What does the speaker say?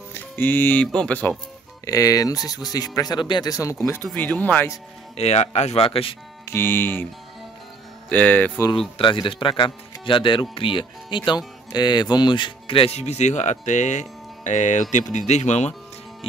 E bom, pessoal, não sei se vocês prestaram bem atenção no começo do vídeo, mas as vacas que foram trazidas para cá já deram cria. Então vamos criar esses bezerros até o tempo de desmama.